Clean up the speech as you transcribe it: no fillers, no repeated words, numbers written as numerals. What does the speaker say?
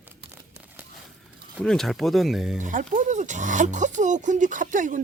뿌리는 잘 뻗었네. 잘 뻗어서 잘 컸어. 근데 갑자기 이건.